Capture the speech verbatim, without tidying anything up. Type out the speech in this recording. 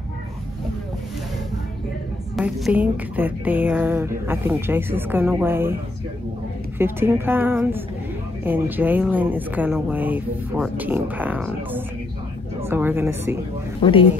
I think that they're, I think Jace is gonna weigh fifteen pounds and Jalen is gonna weigh fourteen pounds. So we're gonna see. What do you